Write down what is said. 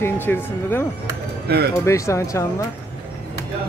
Şeyin içerisinde değil mi? Evet. O 5 tane çanla.